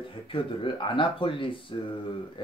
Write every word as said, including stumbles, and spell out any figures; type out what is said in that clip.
대표들을 아나폴리스에.